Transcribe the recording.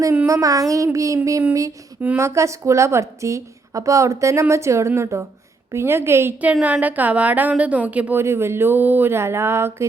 ഇമ്മ മാങ്ങ ഇമ്പി ഇമ്പി ഇമ്പി ഇമ്മക്ക് സ്കൂളാ പറിച്ച്. അപ്പോൾ അവിടെ തന്നെ അമ്മ ചേർന്നു കേട്ടോ. പിന്നെ ഗേറ്റ് എണ്ണാണ്ട് കവാടം കണ്ട് നോക്കിയപ്പോൾ ഒരു വലിയൊരു അലാക്ക്.